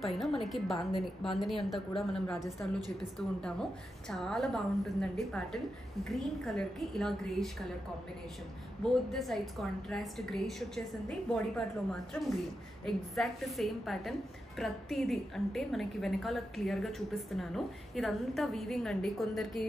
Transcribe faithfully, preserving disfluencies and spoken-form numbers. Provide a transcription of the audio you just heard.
పైన మనకి బాందని బాందని అంతా కూడా మనం రాజస్థాన్లో చేపిస్తూ ఉంటాము. చాలా బాగుంటుందండి ప్యాటర్న్. గ్రీన్ కలర్కి ఇలా greyish colour combination, both the sides contrast greyish వచ్చేసింది, బాడీ పార్ట్లో మాత్రం green. Exact same pattern ప్రతిదీ. అంటే మనకి వెనకాల క్లియర్గా చూపిస్తున్నాను, ఇదంతా వీవింగ్ అండి. కొందరికి.